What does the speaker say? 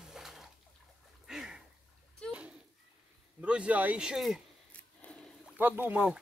Друзья, еще и подумал.